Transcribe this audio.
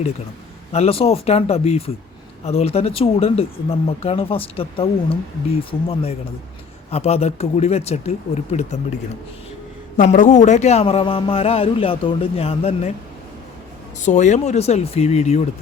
എടുക്കണം. നല്ല സോഫ്റ്റാണ് കേട്ടോ ബീഫ്. അതുപോലെ തന്നെ ചൂടുണ്ട്. നമുക്കാണ് ഫസ്റ്റത്തെ ഊണും ബീഫും വന്നേക്കണത്. അപ്പോൾ അതൊക്കെ കൂടി വെച്ചിട്ട് ഒരു പിടുത്തം പിടിക്കണം. നമ്മുടെ കൂടെ ക്യാമറമാന്മാരാരും ഇല്ലാത്തതുകൊണ്ട് ഞാൻ തന്നെ സ്വയം ഒരു സെൽഫി വീഡിയോ എടുത്ത്.